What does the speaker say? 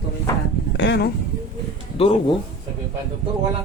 Ayan oh. Durog oh. Sabi pa, doktor, walang